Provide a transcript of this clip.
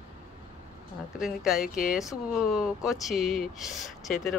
그러니까 이렇게 수국꽃이 제대로.